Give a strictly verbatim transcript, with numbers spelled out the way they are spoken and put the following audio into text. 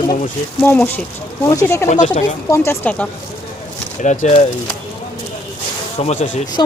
Momo sheet. Momo sheet, momo sheet এখানে কত piece? পঞ্চাশ টাকা। এটা হচ্ছে এই সমোসা শিট।